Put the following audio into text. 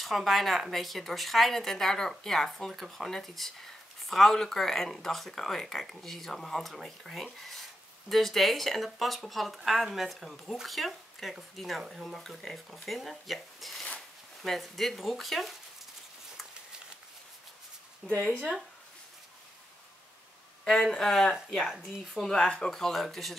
Gewoon bijna een beetje doorschijnend. En daardoor, ja, vond ik hem gewoon net iets vrouwelijker. En dacht ik, oh ja, kijk, je ziet wel mijn hand er een beetje doorheen. Dus deze. En de paspop had het aan met een broekje. Kijken of ik die nou heel makkelijk even kan vinden. Ja. Met dit broekje. Deze. En ja, die vonden we eigenlijk ook heel leuk. Dus het